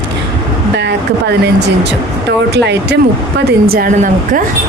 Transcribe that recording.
Back 15 ഇഞ്ചും ടോട്ടലായിട്ട് 30 ഇഞ്ചാണ് നമുക്ക്.